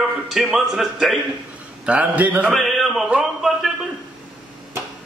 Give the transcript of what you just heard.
For 10 months and that's dating? I'm dating. I mean, am I wrong about that, man?